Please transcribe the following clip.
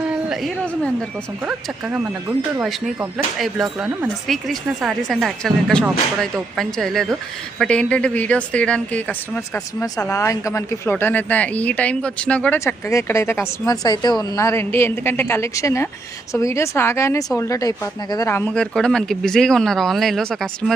ఈ రోజు మీ అందరి కోసం కూడా చక్కగా మన గుంటూరు వైష్ణవి కాంప్లెక్స్ ఏ బ్లాక్లోను మన శ్రీకృష్ణ సారీస్ అండ్ యాక్చువల్గా ఇంకా షాప్స్ కూడా అయితే ఓపెన్ చేయలేదు. బట్ ఏంటంటే వీడియోస్ తీయడానికి కస్టమర్స్ అలా ఇంకా మనకి ఫ్లోట్ అయితే ఈ టైంకి వచ్చినా కూడా చక్కగా ఇక్కడైతే కస్టమర్స్ అయితే ఉన్నారండి. ఎందుకంటే collection so videos రాగానే సోల్డ్ అవుట్ అయిపోతున్నాయి కదా. రాము గారు కూడా మనకి బిజీగా ఉన్నారు ఆన్లైన్లో. So customer.